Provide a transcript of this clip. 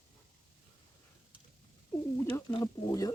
ปูเยอะนะครับปูเยอะ